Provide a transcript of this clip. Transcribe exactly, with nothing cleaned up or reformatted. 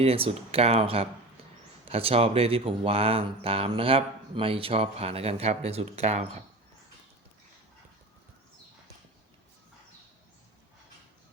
เด่นสุดเก้าครับ ถ้าชอบเลขที่ผมวางตามนะครับ ไม่ชอบผ่านแล้วกันครับเด่นสุดเก้าครับ